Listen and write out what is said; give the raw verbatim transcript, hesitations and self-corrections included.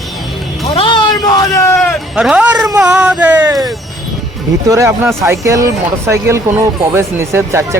হর হর মহাদেব। ভিতরে আপনার cycle, motorcycle কোনো প্রবেশ নিষেধ, চার।